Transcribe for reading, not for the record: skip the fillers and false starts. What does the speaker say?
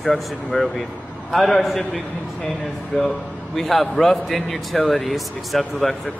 Construction where we've had our shipping containers built. We have roughed in utilities, except electrical.